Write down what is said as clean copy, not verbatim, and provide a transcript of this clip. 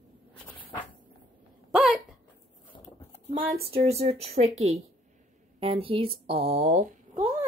But monsters are tricky, and he's all gone.